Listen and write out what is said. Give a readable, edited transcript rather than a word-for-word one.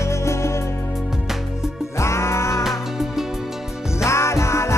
La la la.